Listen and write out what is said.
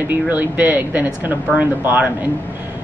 Be really big, then it's going to burn the bottom and